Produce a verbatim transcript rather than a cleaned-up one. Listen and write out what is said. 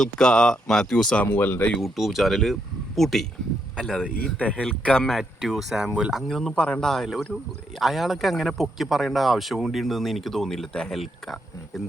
Mathew സാമുവലിന്റെ YouTube channel പൂട്ടി. അല്ലാതെ ഈ തെഹൽക്ക മാത്യു സാമുവൽ അങ്ങനെയൊന്നും പറയേണ്ട ആയില്ല. ഒരു അയാളൊക്കെ അങ്ങനെ പൊക്കി പറയേണ്ട ആവശ്യം കൂടി ഉണ്ടെന്ന് എനിക്ക് തോന്നിയില്ല. തെഹൽക്ക.